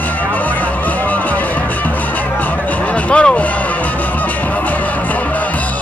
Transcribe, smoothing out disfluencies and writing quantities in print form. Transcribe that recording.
Viene el toro.